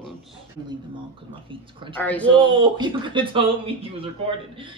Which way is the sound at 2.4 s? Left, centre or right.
Centre.